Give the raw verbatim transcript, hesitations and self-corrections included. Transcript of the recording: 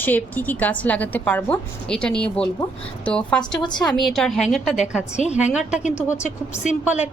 Shape, কী কী গাছ লাগাতে পারবো এটা নিয়ে বলবো। তো ফার্স্টে হচ্ছে আমি এটার হ্যাঙ্গারটা দেখাচ্ছি। হ্যাঙ্গারটা কিন্তু হচ্ছে খুব সিম্পল।